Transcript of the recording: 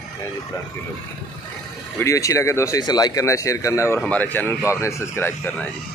है जी फ्रंट की look. Video अच्छी लगे दोस्तों, इसे लाइक करना है, शेयर करना है और हमारे चैनल को आपने सब्सक्राइब करना है जी।